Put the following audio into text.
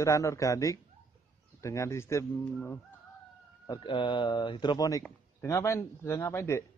Sayuran organik dengan sistem hidroponik. Dengan ngapain, Dek?